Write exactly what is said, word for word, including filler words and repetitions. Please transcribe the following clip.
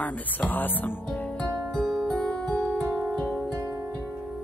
It's so awesome.